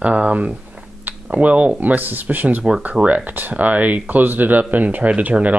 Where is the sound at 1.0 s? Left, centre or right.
Right.